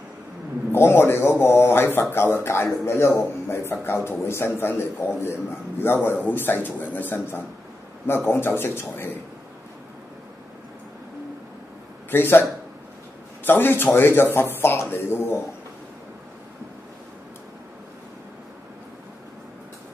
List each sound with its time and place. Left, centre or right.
0.7 s a man's voice: left
8.3 s a man's voice: left
12.1 s a man's voice: left
13.5 s a man's voice: left